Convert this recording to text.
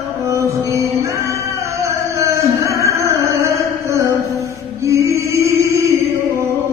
خلالها تفجيرا.